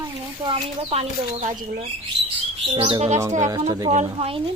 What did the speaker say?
তো আমি এবার পানি দেবো গাছগুলো। লঙ্কা গাছটা এখনো ফল হয়নি।